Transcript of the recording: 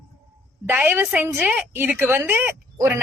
தயவு செஞ்சு இதுக்கு வந்து ஒரு